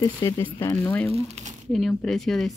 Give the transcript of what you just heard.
Este set está nuevo, tiene un precio de